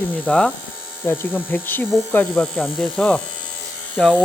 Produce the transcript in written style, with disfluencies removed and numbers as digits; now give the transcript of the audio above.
입니다. 자, 지금 115까지 밖에 안 돼서, 자,